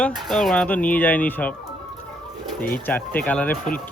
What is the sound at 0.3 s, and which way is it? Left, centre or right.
Speech, centre.